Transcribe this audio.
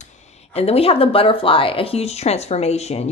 And then we have the butterfly, a huge transformation.